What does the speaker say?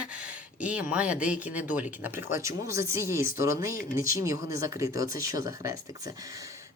І має деякі недоліки. Наприклад, чому за цієї сторони нічим його не закрити? Оце що за хрестик? Це